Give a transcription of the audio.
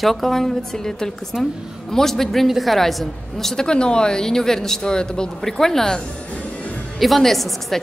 Кого-нибудь или только с ним? Может быть, Bring Me the Horizon. Ну, что такое, но я не уверена, что это было бы прикольно. Evanescence, кстати.